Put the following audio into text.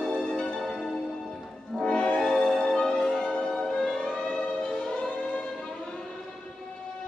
(no speech)